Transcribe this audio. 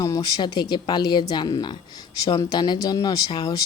সমস্যা থেকে পালিয়ে যান না, সন্তানের জন্য সাহস।